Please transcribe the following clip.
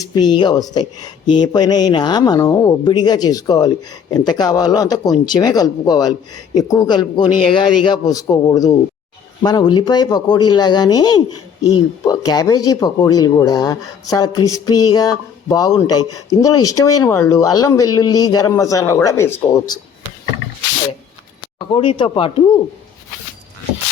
క్రిస్పీగా వస్తాయి. ఏ పనైనా మనం ఒబ్బిడిగా చేసుకోవాలి. ఎంత కావాలో అంత కొంచెమే కలుపుకోవాలి. ఎక్కువ కలుపుకొని ఎగాదిగా పోసుకోకూడదు. మన ఉల్లిపాయ పకోడీలాగానే ఈ క్యాబేజీ పకోడీలు కూడా చాలా క్రిస్పీగా బాగుంటాయి. ఇందులో ఇష్టమైన వాళ్ళు అల్లం వెల్లుల్లి గరం మసాలా కూడా వేసుకోవచ్చు. పకోడీతో పాటు.